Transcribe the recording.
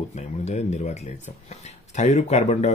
होत नाही, म्हणून त्याला निर्वात लिहायचं. स्थायीरूप कार्बन.